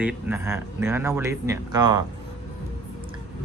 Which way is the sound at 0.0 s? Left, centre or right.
Centre.